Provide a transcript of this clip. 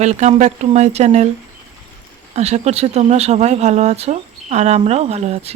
Welcome back to my channel. আশা করছি তোমরা সবাই ভালো আছো আর আমরাও ভালো আছি।